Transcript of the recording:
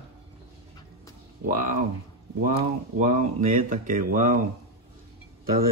Wow, wow, wow, neta que wow. Está de